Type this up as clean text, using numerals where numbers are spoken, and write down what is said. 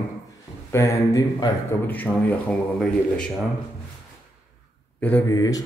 Bəyəndim ayaqqabı dükanı yaxınlığında yerləşən belə bir.